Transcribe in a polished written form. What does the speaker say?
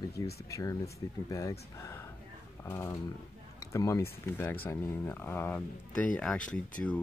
Used the pyramid sleeping bags, the mummy sleeping bags, I mean, they actually do.